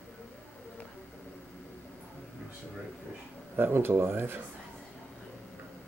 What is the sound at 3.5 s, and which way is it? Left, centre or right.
Speech, right.